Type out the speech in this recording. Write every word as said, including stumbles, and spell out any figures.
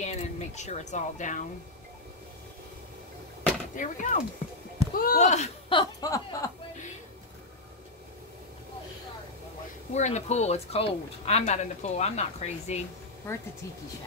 In and make sure it's all down. There we go. We're in the pool. It's cold. I'm not in the pool. I'm not crazy. We're at the Tiki Shack.